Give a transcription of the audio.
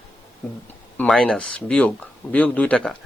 Minus বিয়োগ 2 টাকা।